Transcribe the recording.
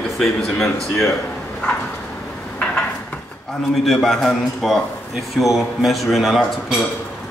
The flavor's immense, yeah. I normally do it by hand, but if you're measuring, I like to put